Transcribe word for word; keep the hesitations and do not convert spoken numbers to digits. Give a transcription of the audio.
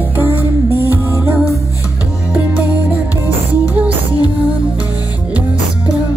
Carmelo, mi primera desilusión, los pro.